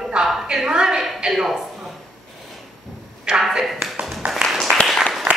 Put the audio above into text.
Perché il mare è nostro. Grazie.